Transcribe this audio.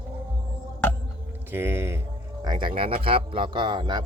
โอเค หลังจากนั้นนะครับเราก็นับ